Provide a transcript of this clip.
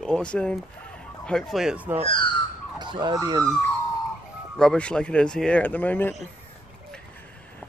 Awesome. Hopefully it's not cloudy and rubbish like it is here at the moment.